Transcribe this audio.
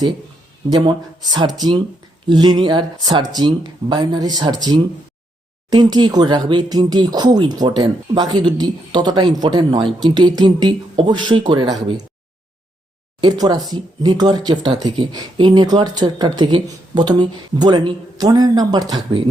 যেমন searching, linear searching, binary searching, তিনটিই করে রাখবে, তিনটি খুব ইম্পর্টেন্ট। বাকি দুটি ততটা ইম্পর্টেন্ট নয়, কিন্তু এই তিনটি অবশ্যই করে রাখবে। এরপর আসি নেটওয়ার্ক চ্যাপ্টার থেকে। এই নেটওয়ার্ক চ্যাপ্টার থেকে প্রথমে বলে নিই, 15 নাম্বার থাকবে।